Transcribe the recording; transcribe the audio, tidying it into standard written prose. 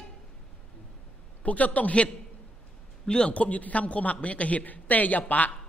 ພວກເຈົ້າຕ້ອງເຮັດເລື່ອງຄວາມຍຸຕິທຳ ຄວາມຮັກ ແມ່ນຫຍັງກໍເຮັດ ແຕ່ຢ່າປະ